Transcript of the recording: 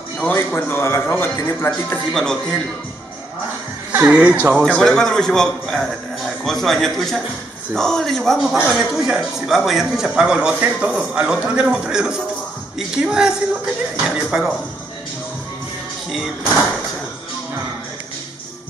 No, y cuando agarraba, tenía platitas, iba al hotel. Sí, chabón. ¿Te acuerdas cuando lo llevó a Coso, a Añatuya? Sí. No, le digo, vamos, vamos a Añatuya. Si vamos a Añatuya, pago el hotel, todo. Al otro día lo hemos traído nosotros. ¿Y qué iba a hacer el hotel? Ya había pagado. Sí, No.